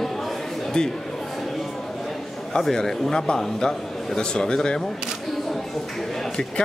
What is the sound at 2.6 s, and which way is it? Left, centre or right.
Speech, centre.